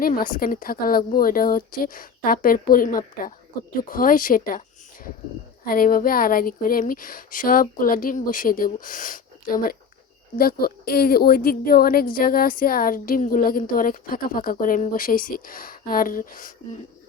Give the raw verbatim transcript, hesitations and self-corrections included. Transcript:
মাঝখানে থাকা লাগবো, এটা হচ্ছে তাপের পরিমাপটা কতটুকু হয় সেটা। আর এইভাবে আড়াআড়ি করে আমি সবগুলা ডিম বসিয়ে দেবো। আমার দেখো এই যে ওই দিক দিয়ে অনেক জায়গা আছে, আর ডিমগুলো কিন্তু অনেক ফাঁকা ফাঁকা করে আমি বসাইছি। আর।